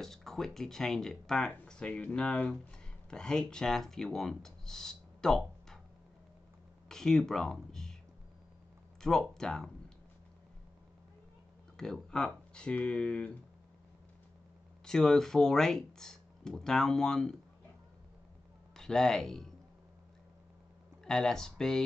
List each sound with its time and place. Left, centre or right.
0.0 s speech: centre
6.9 s speech: centre
9.0 s speech: centre
11.7 s speech: centre
14.9 s speech: centre
18.8 s speech: centre
21.0 s speech: centre